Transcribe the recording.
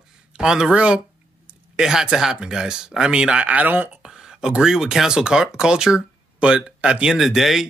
On the real, it had to happen, guys. I mean, I don't agree with cancel culture, but at the end of the day,